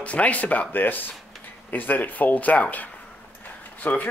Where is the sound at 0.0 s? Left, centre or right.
Left.